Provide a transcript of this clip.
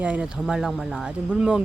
이 아이는 더 말랑말랑 아주 물멍.